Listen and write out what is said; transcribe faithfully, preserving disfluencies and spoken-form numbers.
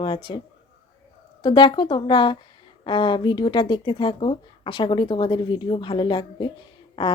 আছে। তো দেখো তোমরা ভিডিওটা দেখতে থাকো, আশা করি তোমাদের ভিডিও ভালো লাগবে। আর।